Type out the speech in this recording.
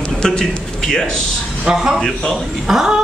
Petite pièce de Paris. Ah.